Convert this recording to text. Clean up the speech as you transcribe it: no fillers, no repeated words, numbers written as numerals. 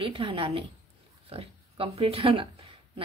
राहणार नाही, sorry, complete राहणार.